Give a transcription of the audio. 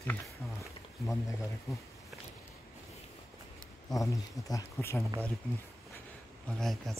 बन्दै गरेको। अनि यता खुर्सानी बारी पनि लगाएका।